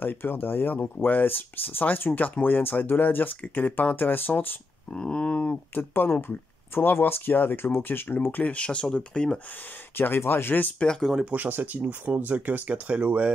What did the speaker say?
Hyper derrière. Donc ouais, ça reste une carte moyenne. Ça reste de là à dire qu'elle n'est pas intéressante. Peut-être pas non plus. Faudra voir ce qu'il y a avec le mot-clé chasseur de primes qui arrivera. J'espère que dans les prochains sets, ils nous feront Zuckuss 4 LOL.